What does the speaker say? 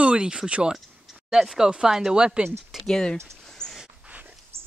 Booty for short. Let's go find the weapon together.